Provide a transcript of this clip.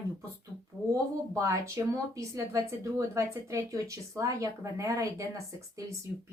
Поступово бачимо після 22-23 числа, як Венера йде на секстиль з Юпітером.